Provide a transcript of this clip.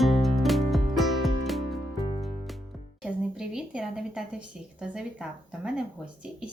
Величезний привіт і рада вітати всіх, хто завітав до мене в гості. І